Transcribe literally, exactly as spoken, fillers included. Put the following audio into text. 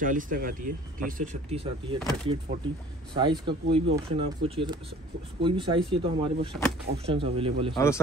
चालीस तक आती है, तीस से छत्तीस आती है, thirty eight forty. Size का कोई भी ऑप्शन आपको चाहिए तो, कोई भी साइज़ चाहिए तो हमारे पास ऑप्शन अवेलेबल है। हाँ।